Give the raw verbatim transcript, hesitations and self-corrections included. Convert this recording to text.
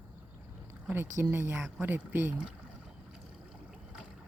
พอได้กินได้อยากพอได้ปิ้ง